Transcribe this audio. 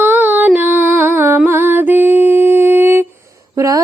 ನಾಮದಿ.